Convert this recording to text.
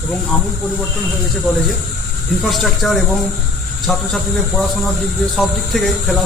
এবং আমূল পরিবর্তন হয়ে গেছে কলেজে। ইনফ্রাস্ট্রাকচার এবং ছাত্রছাত্রীদের পড়াশোনার দিক দিয়ে সব দিক থেকেই, খেলা।